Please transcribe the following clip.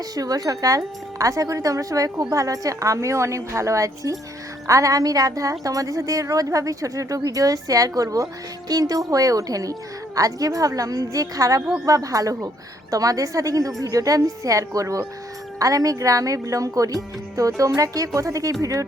শুভ সকাল। আশা করি তোমরা সবাই খুব ভালো আছো, আমিও অনেক ভালো আছি। আর আমি রাধা, তোমাদের সাথে রোজ ভাবি ছোটো ছোটো ভিডিও শেয়ার করব, কিন্তু হয়ে ওঠেনি। আজকে ভাবলাম যে খারাপ হোক বা ভালো হোক, তোমাদের সাথে কিন্তু ভিডিওটা আমি শেয়ার করব। আর আমি গ্রামে বিলং করি, তো তোমরা কে কোথা থেকে ভিডিও